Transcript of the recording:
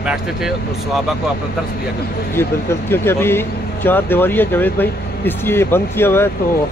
बैठते थे और सहाबा को अपना दर्स दिया करते थे। ये बिल्कुल, क्योंकि अभी चार दीवारी है जावेद भाई, इसलिए ये बंद किया हुआ है। तो।